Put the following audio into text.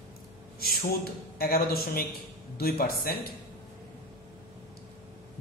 সুদ 11.2%।